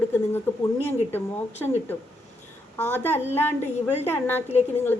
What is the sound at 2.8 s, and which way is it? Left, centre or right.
A woman's voice, centre.